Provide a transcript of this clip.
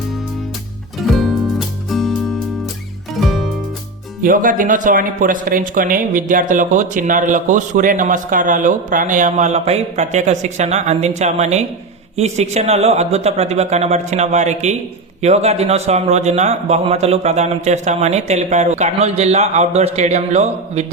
యోగా దినోత్సవాన్ని పురస్కరించుకొని విద్యార్థులకు, చిన్నారులకు సూర్య నమస్కారాలు, ప్రాణాయామాలపై ప్రత్యేక శిక్షణ అందించామని, ఈ శిక్షణలో అద్భుత ప్రతిభ కనబరిచిన వారికి యోగా దినోత్సవం రోజున బహుమతులు ప్రదానం చేస్తామని తెలిపారు. కర్నూలు జిల్లా అవుట్డోర్ స్టేడియంలో.